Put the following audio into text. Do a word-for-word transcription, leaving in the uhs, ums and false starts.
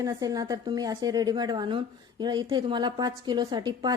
नसेल ना तर तुम्ही असे रेडीमेड आणून इथे तुम्हाला पाच किलोसाठी पाच.